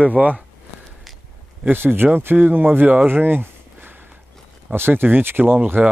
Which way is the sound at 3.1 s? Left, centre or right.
Right.